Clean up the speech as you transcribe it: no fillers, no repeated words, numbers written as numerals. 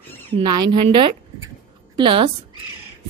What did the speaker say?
900 plus.